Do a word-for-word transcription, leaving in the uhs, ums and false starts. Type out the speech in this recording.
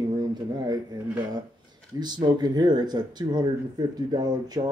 Room tonight, and uh, you smoke in here, it's a two hundred and fifty dollar charge.